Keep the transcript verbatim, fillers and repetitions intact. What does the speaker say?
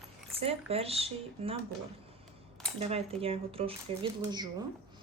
Це перший набор. Давайте я його трошки відложу.